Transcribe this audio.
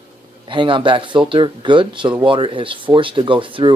Hang on back filter, good, so the water is forced to go through.